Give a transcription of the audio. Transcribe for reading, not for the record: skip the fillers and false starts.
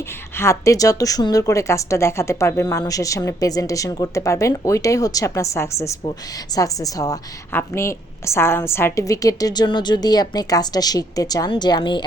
হাতে যত সুন্দর করে কাজটা দেখাতে পারবেন, মানুষের সামনে প্রেজেন্টেশন করতে পারবেন, ওইটাই হচ্ছে আপনার সাকসেস হওয়া। আপনি সার্টিফিকেটের জন্য যদি আপনি কাজটা শিখতে চান যে আমি